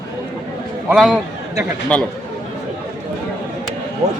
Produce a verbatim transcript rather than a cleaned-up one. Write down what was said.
ওলান দেখেন। ভালো।